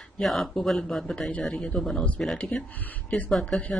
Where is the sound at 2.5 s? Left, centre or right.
Centre.